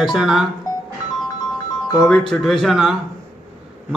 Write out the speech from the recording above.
Election आहा, Covid situation आहा.